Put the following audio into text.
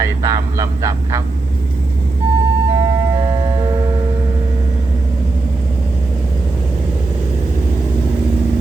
ตามลำดับครับ